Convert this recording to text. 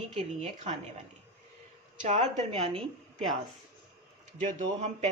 के लिए खाने वाली। 4 दरमियानी प्याज, जो दो हम।